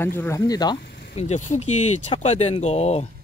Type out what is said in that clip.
관주를 합니다. 이제 후기 착과된 거.